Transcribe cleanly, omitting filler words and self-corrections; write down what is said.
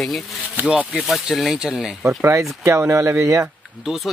जो आपके पास चलने ही चलने। और प्राइस क्या होने वाला है भैया? 200।